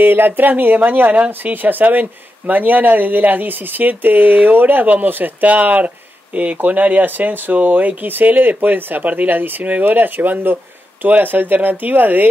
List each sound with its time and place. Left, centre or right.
0.0 s speech: right